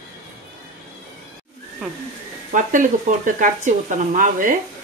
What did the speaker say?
வத்தலுக்கு போட்டு கரைச்சி ஊற்றணும் மாவு.